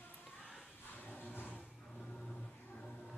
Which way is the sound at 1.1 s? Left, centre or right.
Left.